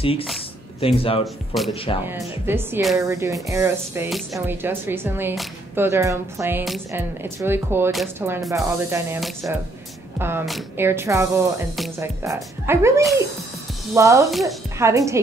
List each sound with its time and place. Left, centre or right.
0.0 s speech: left
1.2 s speech: centre
3.1 s speech: centre